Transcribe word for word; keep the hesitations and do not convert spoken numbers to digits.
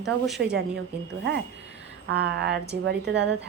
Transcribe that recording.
অবশ্যই জানিও কিন্তু, হ্যাঁ। আর যে বাড়িতে দাদা।